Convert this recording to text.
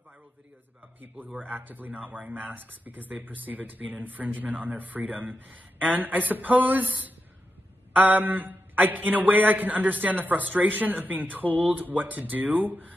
Viral videos about people who are actively not wearing masks because they perceive it to be an infringement on their freedom. And I suppose, in a way, I can understand the frustration of being told what to do.